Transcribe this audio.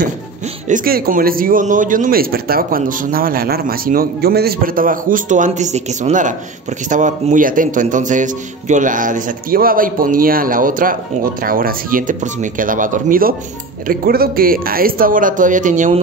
Es que, como les digo, no, yo no me despertaba cuando sonaba la alarma, sino yo me despertaba justo antes de que sonara, porque estaba muy atento. Entonces yo la desactivaba y ponía la otra hora siguiente por si me quedaba dormido. Recuerdo que a esta hora todavía tenía